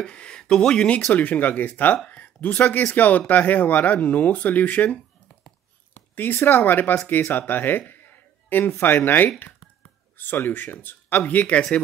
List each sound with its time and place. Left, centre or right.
0.0 s speech: centre
6.1 s speech: left
7.9 s a sound: left
10.1 s speech: left